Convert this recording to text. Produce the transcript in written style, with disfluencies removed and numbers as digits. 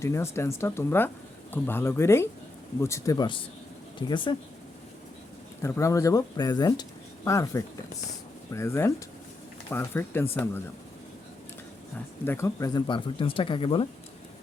Continuous টেন্সটা তোমরা খুব ভালো করেই বুঝতে পারছো, ঠিক আছে? তারপর আমরা যাব present perfect tense. Present perfect টেন্সে আমরা যাব। হ্যাঁ, দেখো, প্রেজেন্ট পারফেক্ট টেন্সটা কাকে বলে?